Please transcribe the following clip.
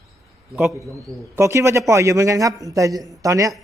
ลองผิดลองถูก ก็คิดว่าจะปล่อยอยู่เหมือนกันครับ แต่ตอนเนี้ย